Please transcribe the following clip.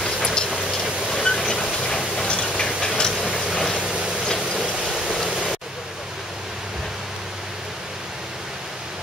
(no speech)